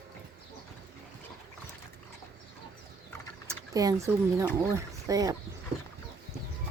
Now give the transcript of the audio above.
แกงซุ่มพี่น้องโอ้ยแซ่บ.